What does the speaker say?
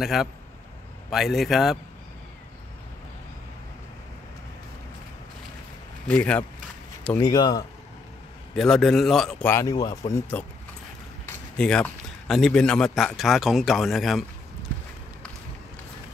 นะครับ ไปเลยครับ นี่ครับ ตรงนี้ก็ เดี๋ยวเราเดินเลาะขวานี่ว่าฝนตก นี่ครับ อันนี้เป็นอมตะค้าของเก่านะครับ